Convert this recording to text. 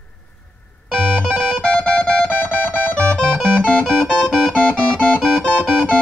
(no speech)